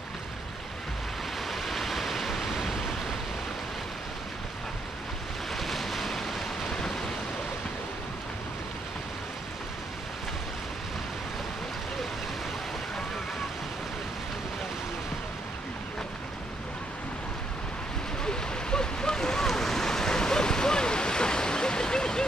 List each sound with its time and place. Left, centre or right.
1.5 s waves: centre
5.5 s waves: centre
18.2 s waves: centre